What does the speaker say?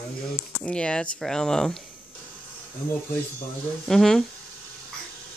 Bongos? Yeah, it's for Elmo. Elmo plays the bongos? Mm-hmm.